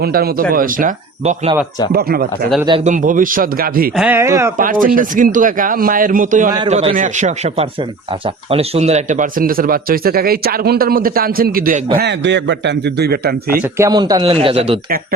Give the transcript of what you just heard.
ঘন্টার মতো বয়স না? বকনা বাচ্চা। বকনা বাচ্চা। আচ্ছা, তাহলে তো একদম ভবিষ্যৎ গাভী। হ্যাঁ, তো পার্সেন্টেজ কিন্তু কাকা মায়ের মতোই অনেকটা মায়ের মতন পাইছে। 100% 100%। আচ্ছা, অনেক সুন্দর একটা পার্সেন্টেজের বাচ্চা হয়েছে কাকা। এই 4 ঘন্টার মধ্যে টানছেন কি দুই একবার? হ্যাঁ, দুই একবার টানছি, দুইবার টানছি। আচ্ছা, কেমন টানলেন গাজা দুধ? একটা।